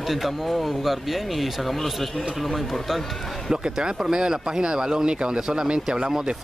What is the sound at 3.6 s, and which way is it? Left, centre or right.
Speech, right.